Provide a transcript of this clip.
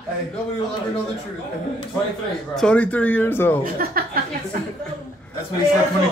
Hey, nobody will ever know the truth. 23, bro. 23 years old. That's what he said.